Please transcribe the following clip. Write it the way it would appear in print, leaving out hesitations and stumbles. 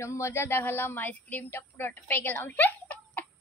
মজা দেখালাম, আইসক্রিমটা পুরোটা পেয়ে গেলাম।